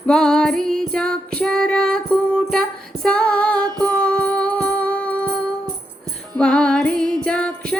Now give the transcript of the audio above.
ವಾರಿಜಾಕ್ಷರ ಕೂಟ ಸಾಕೋ, ವಾರಿಜಾಕ್ಷ.